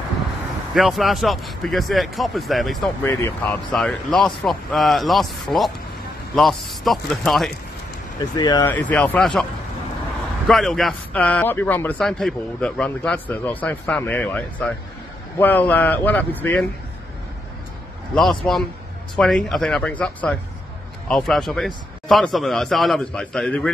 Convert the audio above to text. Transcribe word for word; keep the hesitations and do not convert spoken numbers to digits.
The Old Flower Shop, because yeah, Copper's there, but it's not really a pub. So last flop, uh, last flop, last stop of the night is the uh, is the Old Flower Shop. Great little gaff. Uh, might be run by the same people that run the Gladstone as well, same family anyway. So well, uh, well happy to be in. Last one, twenty, I think that brings up. So Old Flower Shop it is. Final stop of the night. So I love this place. They really.